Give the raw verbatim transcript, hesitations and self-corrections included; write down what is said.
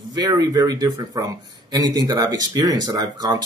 Very, very different from anything that I've experienced, that I've gone to.